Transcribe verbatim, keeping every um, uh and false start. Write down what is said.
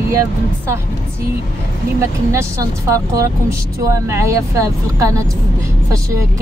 هي بنت صاحبتي اللي ما كناش نتفارقوا، راكم شفتوها معايا في القناة فاش.